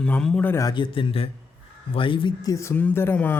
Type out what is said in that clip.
നമ്മുടെ രാജ്യത്തിന്റെ വൈവിധ്യസുന്ദരമായ.